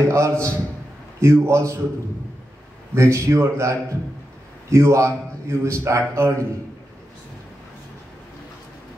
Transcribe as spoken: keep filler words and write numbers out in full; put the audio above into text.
Urge you also to make sure that you are you start early.